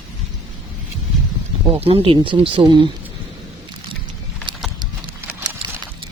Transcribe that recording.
ออกนำดินซุ่มๆ